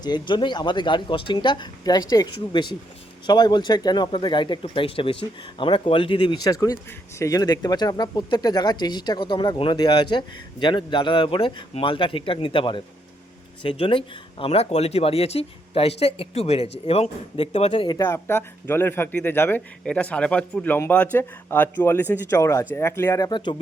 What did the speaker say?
এর জন্যই আমাদের গাড়ির কস্টিংটা, প্রাইসটা একটু বেশি। সবাই বলছে কেন আপনাদের গাড়িটা একটু প্রাইসটা বেশি? আমরা কোয়ালিটি দিয়ে বিশ্বাস করি, সেই জন্য দেখতে পাচ্ছেন আপনার প্রত্যেকটা জায়গায় চেসিসটা কত আমরা ঘন দেওয়া আছে, যেন ডাটার উপরে মালটা ঠিকঠাক নিতে পারে। সেই জন্যই আমরা কোয়ালিটি বাড়িয়েছি, প্রাইসটা একটু বেড়েছে। এবং দেখতে পাচ্ছেন এটা একটা জলের ফ্যাক্টরিতে যাবে। এটা 5.5 ফুট লম্বা আছে আর 44 ইঞ্চি চওড়া আছে। এক লেয়ারে আপনার 24।